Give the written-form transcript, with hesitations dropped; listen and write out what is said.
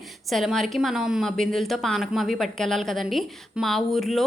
చలిమారికి మనం బిందెలతో పానకం అవి పట్టుకెళ్ళాలి కదండి. మా ఊర్లో.